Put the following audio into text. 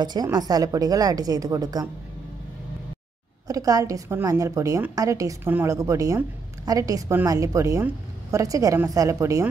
കുറച്ച് മസാലപ്പൊടികൾ ആഡ് ചെയ്ത് കൊടുക്കാം. ഒരു 1/4 ടീസ്പൂൺ മഞ്ഞൾപ്പൊടിയും 1/2 ടീസ്പൂൺ മുളക് പൊടിയും 1/2 ടീസ്പൂൺ മല്ലിപ്പൊടിയും കുറച്ച് ഗരം മസാലപ്പൊടിയും.